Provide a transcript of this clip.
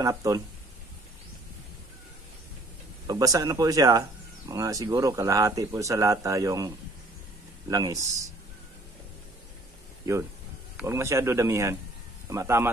Napton. Pagbasa na po siya, mga siguro kalahati po sa lata yung langis. Yun. Huwag masyado damihan. Tama-tama.